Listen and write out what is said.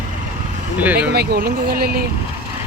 இல்லை. மைக்கு ஒழுங்குகள் இல்லையே.